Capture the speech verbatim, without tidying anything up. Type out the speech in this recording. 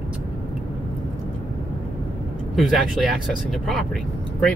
Who's actually accessing the property. Great.